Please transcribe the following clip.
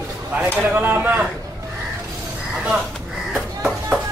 Balik ke sekolah, Ama. Ama.